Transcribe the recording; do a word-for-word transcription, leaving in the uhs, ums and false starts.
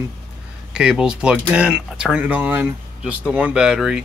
Cables plugged in. I turn it on, just the one battery.